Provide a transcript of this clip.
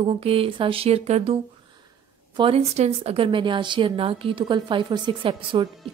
लोगों के साथ शेयर कर दूं। फॉर इंस्टेंस, अगर मैंने आज शेयर ना की तो कल 5 और 6 एपिसोड।